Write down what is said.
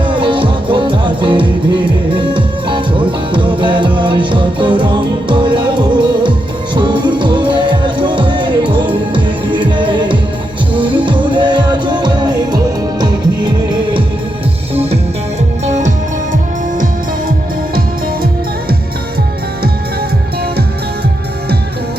শত কাজের ভিড়ে, ছোট্টবেলার শত রং করা সুর তুলে আজো এই মনকে ঘিরে, সুর তুলে আজো এই মনকে ঘিরে।